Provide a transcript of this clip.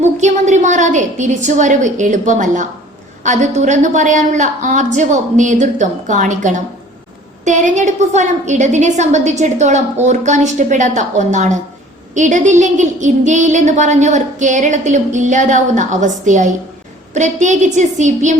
മുഖ്യമന്ത്രി മാറാതെ തിരിച്ചുവരവ് എളുപ്പമല്ല. അത് തുറന്നു പറയാനുള്ള ആർജവം നേതൃത്വം കാണിക്കണം. തെരഞ്ഞെടുപ്പ് ഫലം ഇടതിനെ സംബന്ധിച്ചിടത്തോളം ഓർക്കാൻ ഇഷ്ടപ്പെടാത്ത ഒന്നാണ്. ഇടതില്ലെങ്കിൽ ഇന്ത്യയില്ലെന്ന് പറഞ്ഞവർ കേരളത്തിലും ഇല്ലാതാവുന്ന അവസ്ഥയായി. പ്രത്യേകിച്ച് CPM.